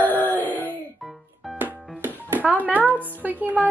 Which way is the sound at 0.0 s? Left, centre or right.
Left.